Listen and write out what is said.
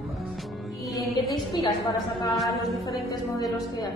¿Y en qué te inspiras para sacar los diferentes modelos que haces?